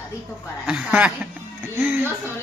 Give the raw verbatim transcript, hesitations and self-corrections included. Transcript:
Para acá, ¿eh? Y yo.